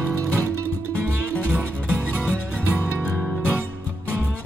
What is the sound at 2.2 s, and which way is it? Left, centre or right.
Music, left.